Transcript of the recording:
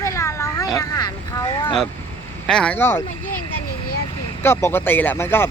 เวลาเราให้อาหารเขาอะ ครับ ให้อาหารก็ มาแย่งกันอย่างเงี้ยสิ ก็ปกติแหละมันก็